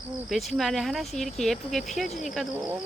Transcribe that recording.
며칠 만에 하나씩 이렇게 예쁘게 피워주니까 너무.